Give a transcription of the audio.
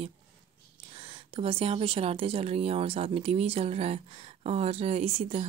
तो बस यहाँ पे शरारतें चल रही हैं और साथ में टीवी चल रहा है और इसी तरह।